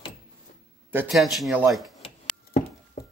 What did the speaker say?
the tension you like.